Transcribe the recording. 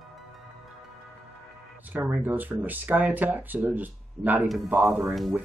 Skarmory goes for another Sky Attack, so they're just not even bothering with